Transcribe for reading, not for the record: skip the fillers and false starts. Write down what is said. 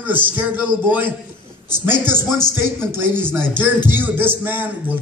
A scared little boy. Just make this one statement, ladies, and I guarantee you this man will